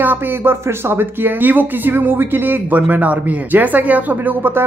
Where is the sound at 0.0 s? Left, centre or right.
Right.